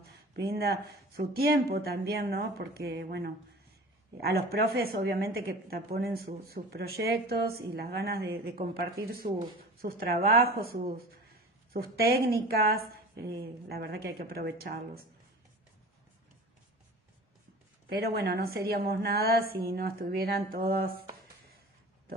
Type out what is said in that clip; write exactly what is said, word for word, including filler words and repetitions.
Brinda su tiempo también, ¿no? Porque, bueno, a los profes obviamente que ponen su, sus proyectos y las ganas de, de compartir su, sus trabajos, sus, sus técnicas, eh, la verdad que hay que aprovecharlos. Pero bueno, no seríamos nada si no estuvieran todos.